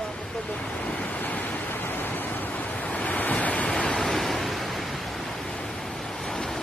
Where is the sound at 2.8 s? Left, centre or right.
Left.